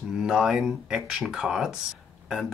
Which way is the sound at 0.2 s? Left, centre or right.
Centre.